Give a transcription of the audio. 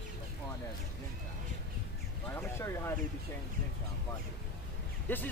Upon as a Gentile. Right? I'm going to show you how they became Gentiles. Watch this. This is